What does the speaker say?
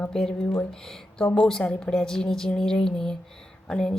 પહેરવી હોય તો બહુ સારી પડે આ ઝીણી ઝીણી રહીને અને એની.